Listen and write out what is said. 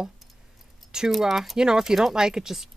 to, you know, if you don't like it, just